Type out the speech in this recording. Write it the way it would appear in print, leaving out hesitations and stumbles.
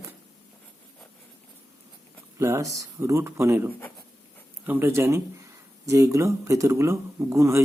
Plus √15। আমরা জানি যে এগুলো ভেতরগুলো গুণ হয়ে।